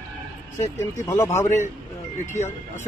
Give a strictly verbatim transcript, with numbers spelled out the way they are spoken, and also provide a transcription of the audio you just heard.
ସେ କେମିତି ଭଲ ଭାବରେ ଏଠି।